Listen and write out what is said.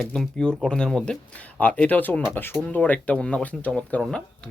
একদম পিওর কটনের মধ্যে। আর এটা হচ্ছে ওড়নাটা, সুন্দর একটা ওড়না পাচ্ছেন, চমৎকার ওড়না।